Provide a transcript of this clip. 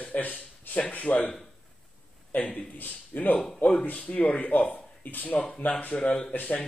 As sexual entities. You know, all this theory of it's not natural, essential.